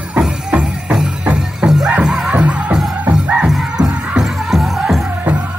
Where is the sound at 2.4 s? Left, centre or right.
Right.